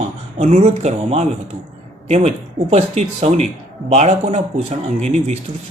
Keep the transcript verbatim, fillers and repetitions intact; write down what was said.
અનુરોધ કરવામાં આવ્યો હતો. તેમજ ઉપસ્થિત સૌને બાળકોના પોષણ અંગેની વિસ્તૃત.